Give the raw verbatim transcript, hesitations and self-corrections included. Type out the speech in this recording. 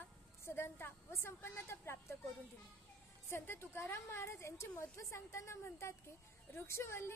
सदनता व संपन्नता प्राप्त करून दिली. संत तुकाराम महाराज यांचे महत्त्व सांगताना म्हणतात की वृक्षवल्ली.